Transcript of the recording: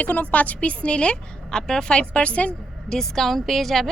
কোনো 5 পিস নিলে আপনারা 5% ডিসকাউন্ট পেয়ে যাবেন।